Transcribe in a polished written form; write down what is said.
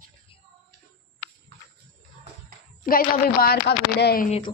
Guys अभी बाहर का पेड़ है ये तो।